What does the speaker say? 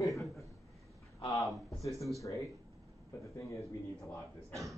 System's great, but the thing is, we need to lock this down.